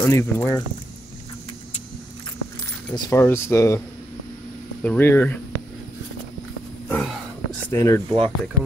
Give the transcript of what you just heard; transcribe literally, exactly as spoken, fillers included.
Uneven wear. As far as the the rear, standard block that comes.